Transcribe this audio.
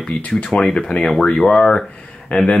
Be 220 depending on where you are. And then